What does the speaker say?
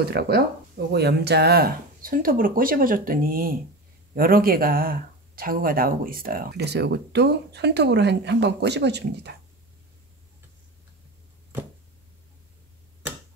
더라고요. 요거 염자 손톱으로 꼬집어줬더니 여러 개가 자구가 나오고 있어요. 그래서 요것도 손톱으로 한번 꼬집어줍니다.